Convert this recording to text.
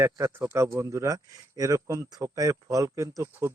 একটা থোকা বন্ধুরা, এরকম থোকায় ফল কিন্তু খুব।